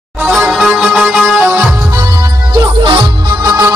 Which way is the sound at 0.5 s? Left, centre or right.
Centre.